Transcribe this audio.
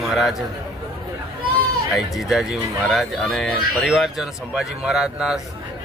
મહારાજ, આઈ જીજાજી મહારાજ અને પરિવારજન સંભાજી મહારાજના.